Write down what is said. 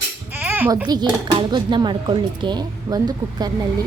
ಮೊದಲಿಗೆ ಕಾಳುಗೊಜ್ಜನ್ನ ಮಾಡ್ಕೊಳ್ಳಿಕ್ಕೆ ಒಂದು ಕುಕ್ಕರ್ನಲ್ಲಿ.